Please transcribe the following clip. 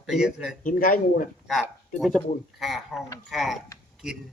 ไปเยอะเลย หินคล้ายงูเนี่ย ครับ ที่เพชรบูรณ์ ค่าห้องค่ากิน